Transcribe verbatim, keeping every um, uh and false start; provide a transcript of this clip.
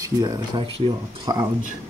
See that? It's actually all clouds.